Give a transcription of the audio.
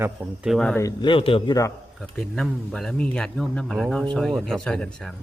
ครับผม ถือว่าได้เร็วเติบอยู่ดอก ก็เป็นนำบารมีญาติโยมนำหั้นล่ะเนาะ โอ้ ซอยกันเฮ็ด ครับผม ซอยกันสร้าง